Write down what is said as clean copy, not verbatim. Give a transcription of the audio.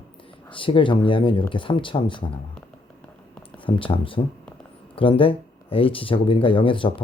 식을 정리하면 이렇게 3차 함수가 나와. 3차 함수. 그런데 h제곱이니까 0에서 접하.